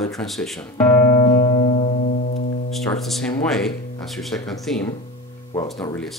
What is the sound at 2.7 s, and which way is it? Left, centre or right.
Speech, centre.